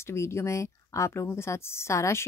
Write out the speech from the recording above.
Video में आप लोगों के साथ सारा।